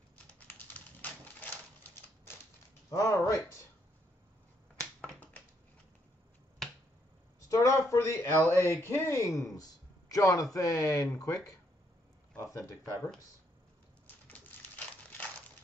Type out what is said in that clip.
All right. Start off for the LA Kings, Jonathan Quick, Authentic Fabrics.